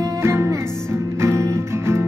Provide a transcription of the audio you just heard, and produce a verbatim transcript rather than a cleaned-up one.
A mess of me.